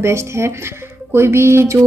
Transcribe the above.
Best है। कोई भी जो।